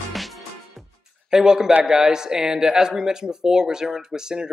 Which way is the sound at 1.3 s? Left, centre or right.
Centre.